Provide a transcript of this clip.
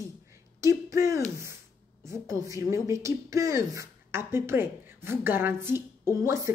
Qui peuvent vous confirmer ou bien qui peuvent à peu près vous garantir au moins.